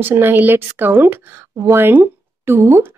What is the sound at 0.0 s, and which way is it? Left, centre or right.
A woman's voice, right.